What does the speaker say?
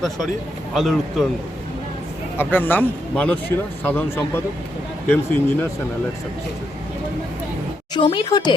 সরিয়ে আলোর উত্তরণ ঘটবে। আপনার নাম? মানস সিনহা, সাধারণ সম্পাদক, KMC engineers and allied service. Samir hotel.